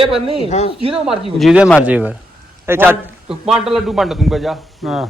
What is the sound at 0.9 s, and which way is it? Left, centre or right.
A man's voice, centre.